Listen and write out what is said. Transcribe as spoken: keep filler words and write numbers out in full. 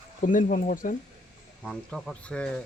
কোন দিন ফোন করছেন? ফোন তো করছে।